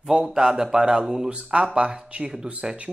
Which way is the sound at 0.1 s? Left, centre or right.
Centre.